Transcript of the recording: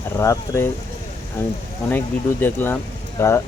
রাত্রে আমি অনেক ভিডিও দেখলাম।